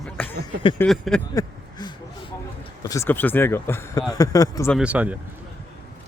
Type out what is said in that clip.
To wszystko przez niego. To zamieszanie.